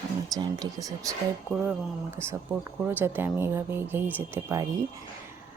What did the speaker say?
আমার চ্যানেলটিকে সাবস্ক্রাইব করো এবং আমাকে সাপোর্ট করো, যাতে আমি এভাবে এগিয়ে যেতে পারি।